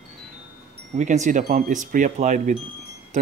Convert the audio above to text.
We can see the pump is pre-applied with